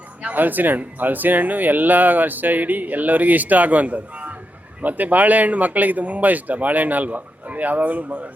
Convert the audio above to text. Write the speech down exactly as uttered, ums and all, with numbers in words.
ಹಲಸಿನ ಹಣ್ಣು ಹಲಸಿನ ಹಣ್ಣು ಎಲ್ಲ ವರ್ಷ ಇಡೀ ಎಲ್ಲರಿಗೂ ಇಷ್ಟ ಆಗುವಂಥದ್ದು. ಮತ್ತು ಬಾಳೆಹಣ್ಣು ಮಕ್ಕಳಿಗೆ ತುಂಬ ಇಷ್ಟ. ಬಾಳೆಹಣ್ಣು ಹಲ್ವ ಅದು ಯಾವಾಗಲೂ.